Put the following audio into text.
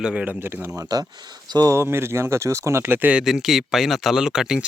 వేయడం జరిగిందనమాట. సో మీరు కనుక చూసుకున్నట్లయితే దీనికి పైన తలలు కటింగ్.